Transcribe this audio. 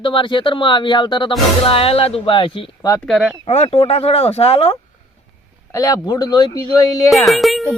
તો મારા ખેતરમાં આવી હાલ તરત હમણાં પેલા આયેલા જ ઉભા હશી, વાત કરે. હવે ટોટા થોડા ઓછા હાલો. એટલે આ ભૂડ લોહી પીજો ઈ લે. તો.